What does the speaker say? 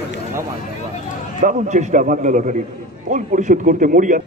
দারুণ চেষ্টা ভাগনা লটারির, গোল পরিশোধ করতে মরিয়া।